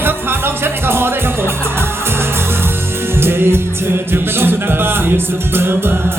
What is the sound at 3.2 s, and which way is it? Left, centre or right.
Music, right.